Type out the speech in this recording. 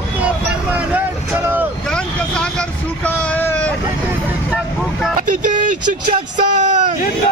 Permanent करो। ज्ञान का सागर सूखा है। अतिथि शिक्षक संघ।